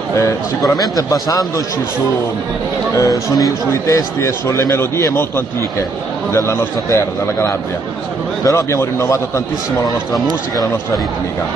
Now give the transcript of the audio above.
Sicuramente basandoci sui testi e sulle melodie molto antiche della nostra terra, della Calabria, però abbiamo rinnovato tantissimo la nostra musica e la nostra ritmica.